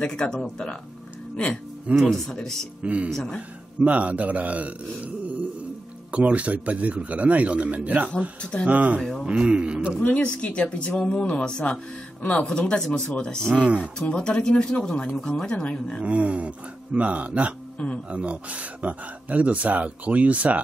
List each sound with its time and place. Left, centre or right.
0.0 s speech: centre
1.3 s music: left
1.9 s speech: right
6.1 s speech: right
9.2 s speech: centre
10.0 s speech: left
12.2 s speech: left
12.4 s speech: centre
13.6 s speech: right
14.1 s speech: centre
16.0 s speech: right